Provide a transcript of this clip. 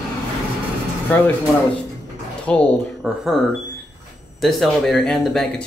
Probably from what I was told or heard, this elevator and the Banca